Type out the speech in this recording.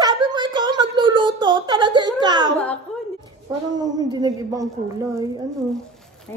Sabi mo ikaw ang magluluto. Talaga ikaw. Ba ako? Parang hindi nag-ibang kulay. Ano?